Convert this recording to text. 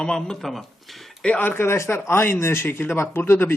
Tamam mı? Tamam. Arkadaşlar aynı şekilde bak burada da bir